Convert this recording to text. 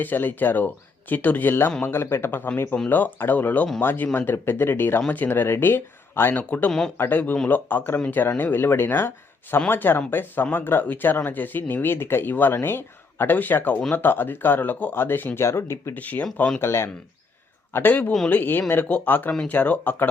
ఆదేశాలు ఇచ్చారు. చిత్తూరు జిల్లా మంగళపేట సమీపంలో అడవులలో మాజీ మంత్రి పెద్దిరెడ్డి రామచంద్రారెడ్డి, ఆయన కుటుంబం అటవీ భూములు ఆక్రమించారని వెలువడిన సమాచారంపై సమగ్ర విచారణ చేసి నివేదిక ఇవ్వాలని అటవీశాఖ ఉన్నత అధికారులకు ఆదేశించారు డిప్యూటీ సీఎం పవన్ కళ్యాణ్. అటవీ భూములు ఏ మేరకు ఆక్రమించారో అక్కడ